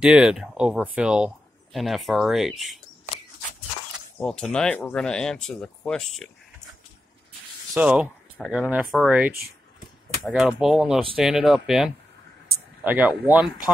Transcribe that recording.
Did overfill an FRH? Well, tonight we're going to answer the question. So, I got an FRH. I got a bowl I'm going to stand it up in. I got 1 pint.